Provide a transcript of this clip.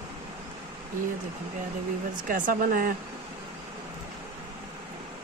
ये देखें प्यारे व्यूअर्स, कैसा बनाया।